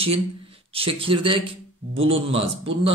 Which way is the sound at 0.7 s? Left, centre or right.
Centre.